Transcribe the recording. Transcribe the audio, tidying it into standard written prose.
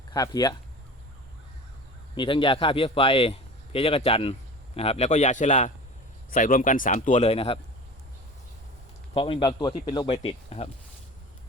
ฆ่าเพลี้ย มีทั้งยาฆ่าเพลี้ยไฟ เพลี้ยจักจั่นนะครับ แล้วก็ยาเชื้อราใส่รวมกัน 3 ตัวเลยนะครับ เพราะมีบางตัวที่เป็นโรคใบติดนะครับ